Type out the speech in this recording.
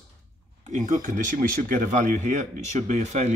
In good condition, we should get a value here. It should be a fairly